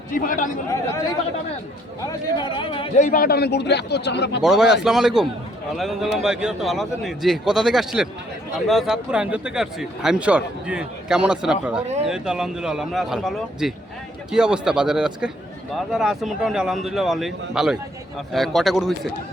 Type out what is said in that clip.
যেই ফাঁকা টানেন, যেই ফাঁকা টানেন, যেই ফাঁকা টানেন, গরুদের এত চামড়া পাতলা। বড় ভাই, আসসালামু আলাইকুম। ওয়ালাইকুম সালাম ভাই, কি অবস্থা, ভালো আছেন নি? জি, কোথা থেকে আসছিলেন? আমরা চাঁদপুর হাইমচর থেকে আসছি। হাইমচর। জি। কেমন আছেন আপনারা? এই তো আলহামদুলিল্লাহ, আমরা আছেন ভালো। জি, কি অবস্থা বাজারের আজকে? বাজার আছে মোটামুটি আলহামদুলিল্লাহ ভালোই। ভালোই। কটা গরু হয়েছে?